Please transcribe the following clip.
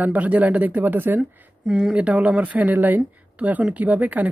ডান পাশে যে লাইনটা দেখতে পাচ্ছেন এটা হলো আমার ফ্যানের লাইন। তো এখন কিভাবে কানেক্ট।